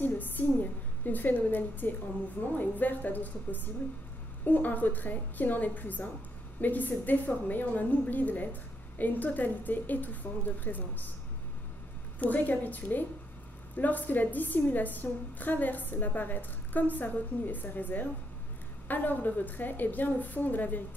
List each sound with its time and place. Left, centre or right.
0.0 s a woman's voice: left
12.2 s a woman's voice: left